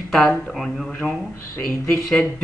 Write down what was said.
En urgence et décède.